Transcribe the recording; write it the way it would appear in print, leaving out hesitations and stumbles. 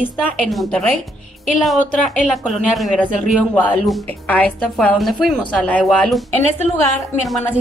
En Monterrey y la otra en la colonia Riberas del Río en Guadalupe. A esta fue a donde fuimos, a la de Guadalupe. En este lugar mi hermana sí